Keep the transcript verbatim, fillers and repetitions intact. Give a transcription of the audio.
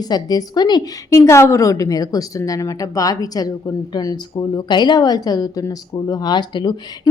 సర్దేసుకొని ఇంకా రోడ్డు మీదకి వస్తుందన్నమాట. బాబీ చదువుకుంటున్న స్కూలు, కైలా వాళ్ళు చదువుతున్న స్కూలు, హాస్టలు.